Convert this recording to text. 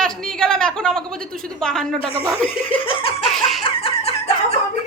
Cash নিয়ে গেলাম, এখন আমাকে বলছে তুই শুধু 52 টাকা পাবি।